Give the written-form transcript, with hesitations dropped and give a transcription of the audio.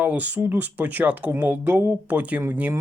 Суду спочатку в Молдову, потім в Німеччину.